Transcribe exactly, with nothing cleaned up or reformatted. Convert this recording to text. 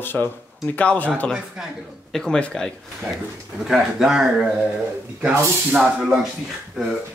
Of zo. Om die kabels om te leggen. Ja, kom even kijken dan. Ik kom even kijken. Kijk, we, we krijgen daar uh, die kabels, die laten we langs die uh,